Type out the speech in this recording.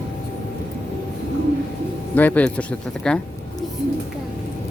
Давай подивимося, що це таке.